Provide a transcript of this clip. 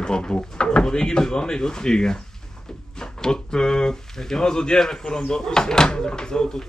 Abból. Abból régiből van még ott? Igen. Ott... Nekem az volt gyermekkoromban, úgy szerettem azokat az autókat.